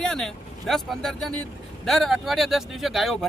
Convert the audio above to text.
ને 10-15 જણ દર અઠવાડિયે 10 દિવસે ગાયો ભરે.